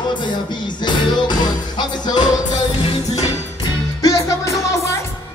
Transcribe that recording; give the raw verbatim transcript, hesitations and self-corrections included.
Out of your piece, say, oh, boy. I say, oh, girl, you need. Because I know why.